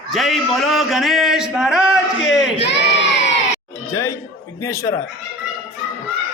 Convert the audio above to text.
జై బోలో గణేష్ మహారాజ్ కి జై. విఘ్నేశ్వర.